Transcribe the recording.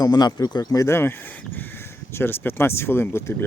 Тому напрямку, як ми йдемо, через 15 хвилин бути біля.